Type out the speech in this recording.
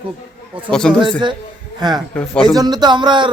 খুব পছন্দ হয়েছে। হ্যাঁ, এই জন্য তো আমরা।